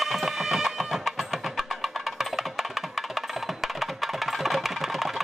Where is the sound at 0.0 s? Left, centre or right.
Centre.